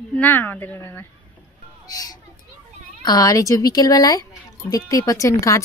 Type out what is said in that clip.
না, আমাদের না। আর এই যে বিকেলবেলায় দেখতেই পাচ্ছেন গাছ।